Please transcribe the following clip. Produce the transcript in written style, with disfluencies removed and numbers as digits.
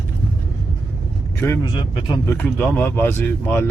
Köyümüze beton döküldü ama bazı mahalle